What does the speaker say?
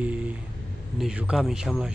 Ne jucam, ieșeam la